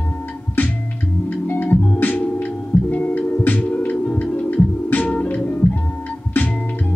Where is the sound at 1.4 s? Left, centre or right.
Left.